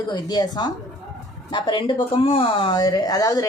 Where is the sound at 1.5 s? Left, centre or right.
Left.